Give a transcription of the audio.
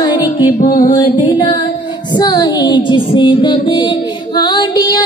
के बोदला साईं जिस ददे हांडियां।